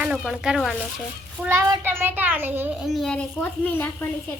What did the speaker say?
આનો પણ કરવાનો છે. ફુલાવર ટમેટા અને એની હારે કોથમીર નાખવાની છે.